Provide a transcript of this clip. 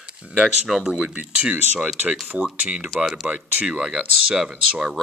Next number would be 2, so I'd take 14 divided by 2. I got 7, so I write